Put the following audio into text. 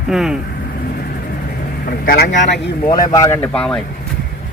మన తెలంగాణకి ఈ మూలే బాగండి పామాయిల్.